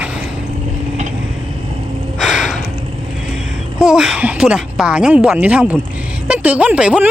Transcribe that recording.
โอ้พุ่นน่ะป่ายังบ่อนอยู่ทางพุ่นมันตึกมันไปวน